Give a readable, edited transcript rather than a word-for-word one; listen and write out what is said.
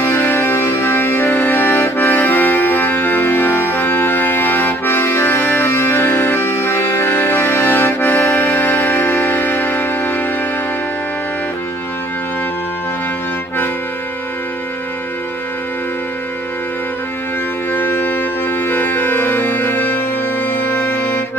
(no speech)